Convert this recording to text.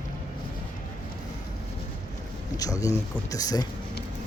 Jogging করতেছে।